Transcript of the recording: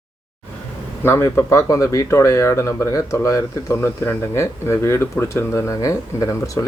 நாம் இப்போ பார்க்க வந்த வீட்டோட ஏடு நம்பருங்க 992ங்க. இந்த வீடு பிடிச்சிருந்ததுனாங்க இந்த நம்பர் சொல்லி.